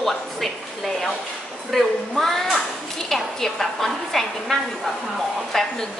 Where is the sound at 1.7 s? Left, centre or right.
Centre.